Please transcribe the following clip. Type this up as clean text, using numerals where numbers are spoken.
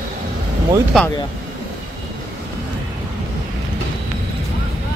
मोहित कहाँ गया?